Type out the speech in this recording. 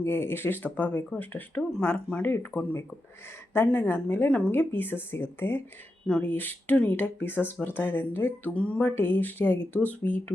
ಎಷ್ಟೆಷ್ಟು ದಪ್ಪ ಬೇಕೋ ಅಷ್ಟಷ್ಟು ಮಾರ್ಕ್ ಮಾಡಿ ಇಟ್ಕೊಳ್ಬೇಕು. ತಣ್ಣಗಾದಮೇಲೆ ನಮಗೆ ಪೀಸಸ್ ಸಿಗುತ್ತೆ. ನೋಡಿ, ಎಷ್ಟು ನೀಟಾಗಿ ಪೀಸಸ್ ಬರ್ತಾಯಿದೆ ಅಂದರೆ ತುಂಬ ಟೇಸ್ಟಿಯಾಗಿತ್ತು ಸ್ವೀಟು.